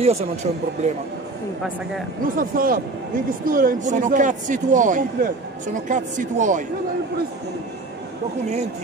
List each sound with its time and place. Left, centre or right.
0.0 s speech: right
2.3 s speech: right